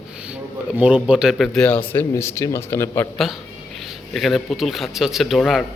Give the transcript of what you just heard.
মোরব্বা টাইপের দেয়া আছে মিষ্টি মাঝখানে পাটটা। এখানে পুতুল খাচ্ছে হচ্ছে ডোনাট।